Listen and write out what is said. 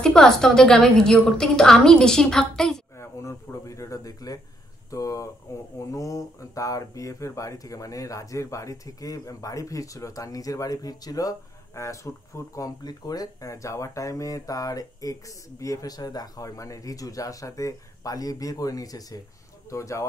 আসতো আমাদের গ্রামে ভিডিও করতে, কিন্তু আমি বেশিরভাগটাই অনুর পুরো ভিডিওটা দেখলে তো অনু তার বিএফ এর বাড়ি থেকে, মানে রাজের বাড়ি থেকে বাড়ি ফিরছিল, তার নিজের বাড়ি ফিরছিল, shoot foot complete করে যাওয়ার টাইমে তার এক্স বিএফ এর সাথে দেখা হয়, মানে রিজু, যার সাথে পালিয়ে বিয়ে করে নিয়েছে সে। তো যাওয়ার